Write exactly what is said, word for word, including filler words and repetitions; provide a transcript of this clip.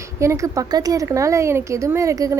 எனக்கு பக்கத்தில் இருக்கனால எனக்கு எதுவுமே ரெக்கக்னைஸ்.